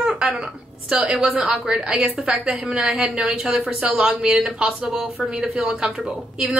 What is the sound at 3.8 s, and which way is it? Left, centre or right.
Speech, right.